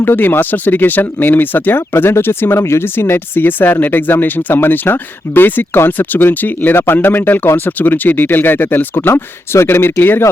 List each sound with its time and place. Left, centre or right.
0.0 s speech: left